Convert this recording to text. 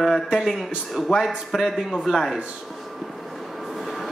Telling wide spreading of lies.